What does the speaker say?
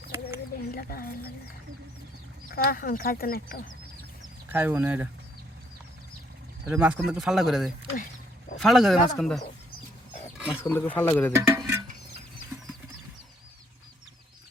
আমি খাইতো না একটা। খাইবো না এটা। এটা মাঝখান থেকে ফাল্লা করে দে, ফাল্লা করে দে, মাঝখান থেকে ফাল্লা করে দে।